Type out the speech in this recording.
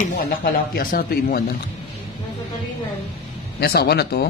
Imo anak lalaki, asa na to imo anak? Nasa Calinan. May asawa na to?